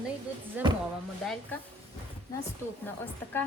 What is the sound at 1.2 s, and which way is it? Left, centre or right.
Speech, centre.